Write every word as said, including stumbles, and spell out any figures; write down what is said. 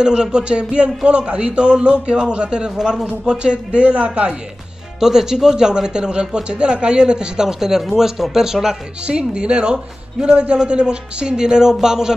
Tenemos el coche bien colocadito, lo que vamos a hacer es robarnos un coche de la calle. Entonces, chicos, ya una vez tenemos el coche de la calle, necesitamos tener nuestro personaje sin dinero. Y una vez ya lo tenemos sin dinero, vamos a